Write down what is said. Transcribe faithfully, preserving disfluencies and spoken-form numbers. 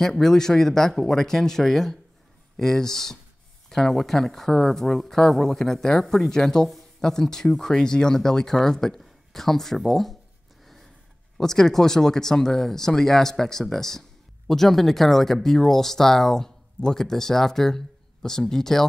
Can't really show you the back, but what I can show you is kind of what kind of curve we're, curve we're looking at there. Pretty gentle, nothing too crazy on the belly curve, but comfortable. Let's get a closer look at some of the, some of the aspects of this. We'll jump into kind of like a B-roll style look at this after with some detail.